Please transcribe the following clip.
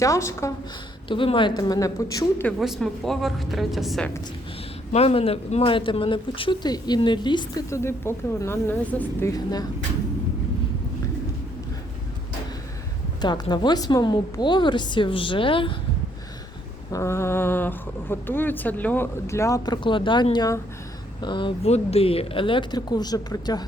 Тяжка, то ви маєте мене почути, восьмий поверх, третя секція. Маєте мене почути і не лізти туди, поки вона не застигне. Так, на восьмому поверсі вже готуються для прокладання води. Електрику вже.